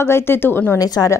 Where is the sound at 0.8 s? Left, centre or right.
Left.